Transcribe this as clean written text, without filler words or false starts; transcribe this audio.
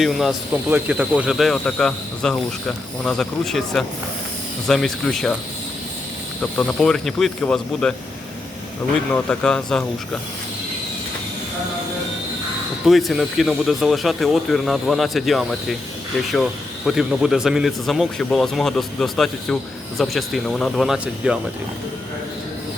І у нас в комплекті також іде отака заглушка. Вона закручується замість ключа. Тобто на поверхні плитки у вас буде видно така заглушка. У плитці необхідно буде залишати отвір на 12 діаметрі, якщо потрібно буде замінити замок, щоб була змога достати цю запчастину, вона 12 в діаметрі.